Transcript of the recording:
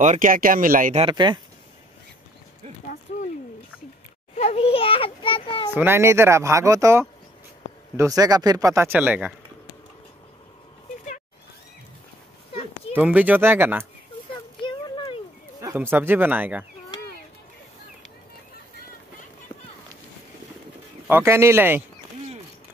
और क्या क्या मिला इधर पे? सुनाई नहीं दे रहा, भागो तो डूसे का फिर पता चलेगा। तुम भी जोतेगा ना? तुम सब्जी बनाएगा? ओके नहीं ले।